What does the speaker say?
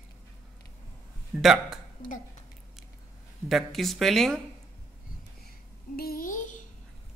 Duck. Duck. Duck की spelling? D.